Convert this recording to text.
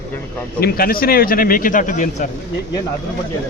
ನಿಮ್ಮ ಕನಸಿನ ಯೋಜನೆ ಮೇಕೆದಾಟದ ಏನು ಸರ್? ಏನು ಅದ್ರ ಬಗ್ಗೆ?